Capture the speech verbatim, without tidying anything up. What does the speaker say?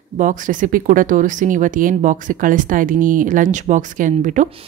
Box recipe ಕೂಡ ತೋರಿಸ್ತೀನಿ, ಇವತ್ತು ಏನು ಬಾಕ್ಸಿಗೆ ಕಳಿಸ್ತಾ ಇದ್ದೀನಿ ಲಂಚ್ ಬಾಕ್ಸ್ಗೆ ಅಂದ್ಬಿಟ್ಟು.